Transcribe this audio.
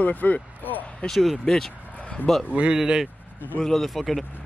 My finger. That shit was a bitch. But we're here today with another fucking